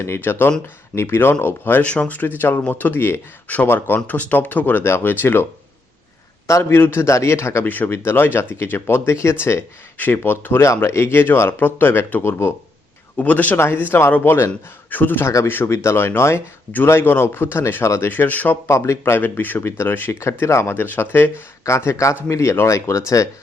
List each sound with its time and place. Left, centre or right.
0.0 s speech: left
1.8 s speech: centre
6.5 s speech: left
7.6 s speech: left
13.1 s speech: left
13.6 s speech: left
17.8 s speech: left
18.1 s speech: left
18.7 s speech: left
20.7 s speech: left